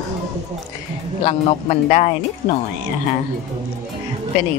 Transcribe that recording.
รังนกมันได้นิดหน่อยนะคะ เป็นอีก